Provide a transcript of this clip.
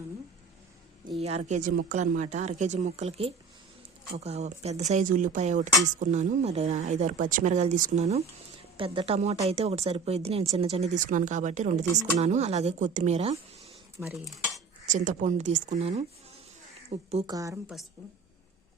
ఈ అర కేజీ ముక్కలు అనమాట. అర కేజీ ముక్కలకి ఒక పెద్ద సైజు ఉల్లిపాయ ఒకటి తీసుకున్నాను. మరి 5-6 పచ్చిమిరకాయలు తీసుకున్నాను. పెద్ద టమోటా అయితే ఒకటి సరిపోయిద్ది, నేను చిన్న చిన్న తీసుకున్నాను కాబట్టి 2 తీసుకున్నాను. అలాగే కొత్తిమీర, మరి చింతపండు తీసుకున్నాను, ఉప్పు, కారం, పసుపు.